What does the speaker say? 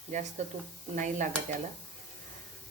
जास्त तूप नाही लागत याला.